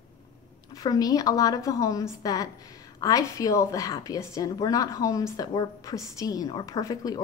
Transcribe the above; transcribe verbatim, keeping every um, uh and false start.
For me, a lot of the homes that I feel the happiest in were not homes that were pristine or perfectly